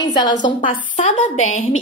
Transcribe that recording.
Elas vão passar da derme.